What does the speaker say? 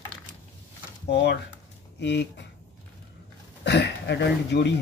और एक एडल्ट जोड़ी।